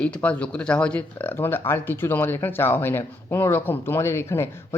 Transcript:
8 pass যোগ্যতা চাওয়া হয়েছে। তোমাদের আর কিছু তোমাদের এখানে চাওয়া হয় না কোনো রকম। তোমাদের এখানে।